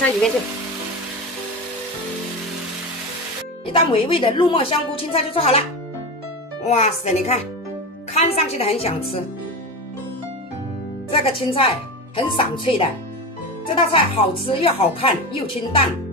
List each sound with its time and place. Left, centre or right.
3.6 s speech: left
6.6 s speech: left
11.1 s speech: left